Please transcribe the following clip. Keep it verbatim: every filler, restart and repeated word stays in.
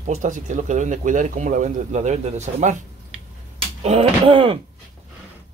Postas y qué es lo que deben de cuidar y cómo la deben de, la deben de desarmar.